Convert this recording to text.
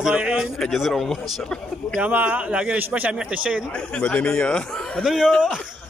ضايعين. الجزيرة مباشرة. يا جماعة لاقينا بشع ريحه الشيء دي. مدنية. مدنية.